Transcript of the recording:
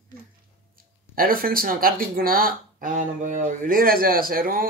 Hello friends, நான் கார்த்திக் குணா. நம்ம இளையராஜா சாரும்.